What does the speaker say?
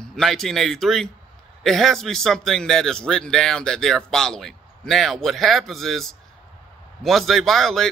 1983. It has to be something that is written down that they are following. Now, what happens is once they violate,